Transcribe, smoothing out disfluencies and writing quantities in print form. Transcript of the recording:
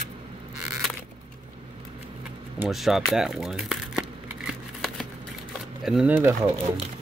Almost dropped that one. And another Ho-Oh.